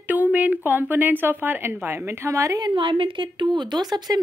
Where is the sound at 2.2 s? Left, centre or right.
Right.